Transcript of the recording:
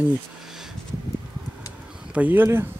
Они поели.